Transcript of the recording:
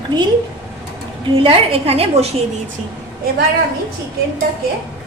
Griller এখানে বসিয়ে দিয়েছি। এবার আমি চিকেনটাকে